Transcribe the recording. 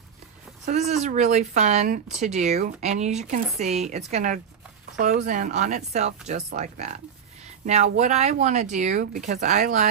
So this is really fun to do, and as you can see, it's going to close in on itself just like that. Now what I want to do, because I